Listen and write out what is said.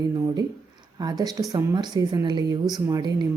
ನೋಡಿ. ಆದಷ್ಟು ಸಮ್ಮರ್ ಸೀಸನಲ್ಲಿ ಯೂಸ್ ಮಾಡಿ. ನಿಮ್ಮ.